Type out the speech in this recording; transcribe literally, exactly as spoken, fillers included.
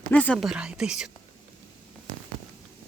Не забирай, йди сюди.